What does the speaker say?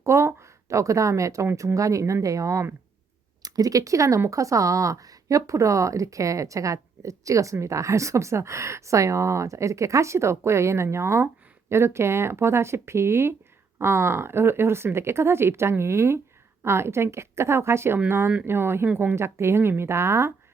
있고 또 그 다음에 좀 중간이 있는데요. 이렇게 키가 너무 커서 옆으로 이렇게 제가 찍었습니다. 할 수 없었어요. 이렇게 가시도 없고요. 얘는요. 이렇게 보다시피 이렇습니다. 깨끗하죠, 입장이. 입장이 깨끗하고 가시 없는 요 흰 공작 대형입니다.